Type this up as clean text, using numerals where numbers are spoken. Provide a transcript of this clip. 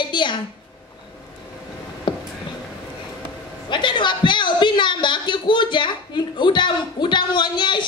Idea. Wacha niwapee OB namba, akikuja utamuonyesha.